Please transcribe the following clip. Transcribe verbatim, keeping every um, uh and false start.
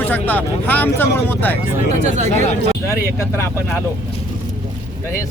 शकता, हा आमचा मूळ मुद्दा आहे. जर एकत्र आपण आलो तर हे.